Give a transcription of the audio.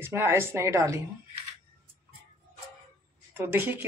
इसमें आइस नहीं डाली हूँ। तो देखिए।